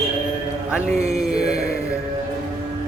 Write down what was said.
ಅಲ್ಲಿ.